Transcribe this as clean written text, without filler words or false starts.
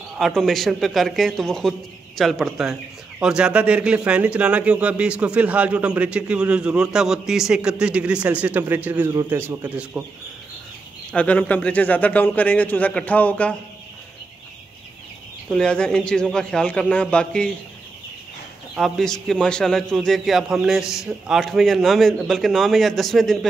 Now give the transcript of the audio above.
Automation पे करके तो वो ख़ुद चल पड़ता है। और ज़्यादा देर के लिए फ़ैन नहीं चलाना, क्योंकि अभी इसको फ़िलहाल जो टेम्परेचर की जो ज़रूरत है वो 30 से 31 degree Celsius temperature की ज़रूरत है इस वक्त इसको। अगर हम टेम्परेचर ज़्यादा डाउन करेंगे चूज़ा इकट्ठा होगा, तो लिहाजा इन चीज़ों का ख्याल करना है। बाकी अब इसके माशाल्लाह चूज़े के अब हमने 8वें या 9वें बल्कि 9वें या 10वें दिन पे।